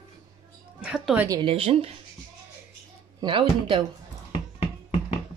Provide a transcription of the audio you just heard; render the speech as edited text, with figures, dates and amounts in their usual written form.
نحطو هذه على جنب، نعاود نبداو.